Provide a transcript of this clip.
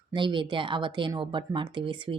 ನೈವೇದ್ಯ ಅವತ್ತೇನು ಒಬ್ಬಟ್ಟು ಮಾಡ್ತೀವಿ, ಸ್ವೀಟ್.